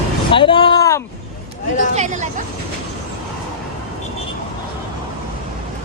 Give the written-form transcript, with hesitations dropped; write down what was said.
Sairam. YouTube channel आहे का?